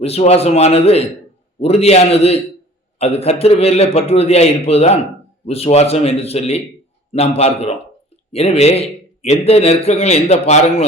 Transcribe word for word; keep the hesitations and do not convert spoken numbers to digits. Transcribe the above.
விசுவாசமானது உறுதியானது, அது கர்த்தர் பேரில் பற்றுறுதியாக இருப்பதுதான் விசுவாசம் என்று சொல்லி நாம் பார்க்கிறோம். எனவே எந்த நெருக்கங்களும் எந்த பாரங்களும்.